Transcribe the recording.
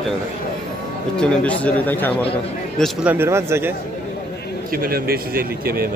Ekan. 2 million 550 dan kam bor ekan. Necha puldan bermadingiz, aka? 2 million 550 ga bermadim.